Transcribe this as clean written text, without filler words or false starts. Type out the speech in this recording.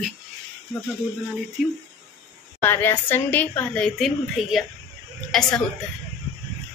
मैं अपना दूध बना लेती हूँ। हमारे यहाँ संडे वाले दिन भैया ऐसा होता है।